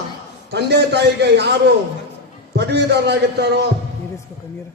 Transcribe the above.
ತಂದೆ ತಾಯಿಗೆ ಯಾರು ಪದವೀಧರರಾಗಿರ್ತಾರೋ.